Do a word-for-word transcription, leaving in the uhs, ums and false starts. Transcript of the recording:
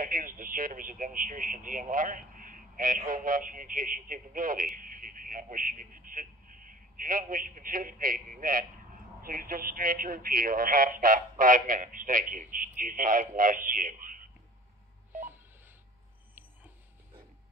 Seconds to serve as a demonstration of D M R and its worldwide communication capability. If you do not wish to be, do not wish to participate in net, please disconnect your repeater or hotspot for five minutes. Thank you. G five Y C U.